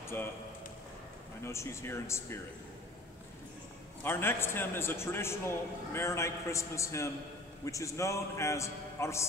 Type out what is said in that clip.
I know she's here in spirit. Our next hymn is a traditional Maronite Christmas hymn, which is known as